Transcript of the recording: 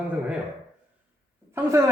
상승을 해요. 상승을.